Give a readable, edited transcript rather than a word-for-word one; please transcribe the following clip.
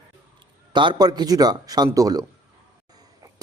তারপর কিছুটা শান্ত হলো।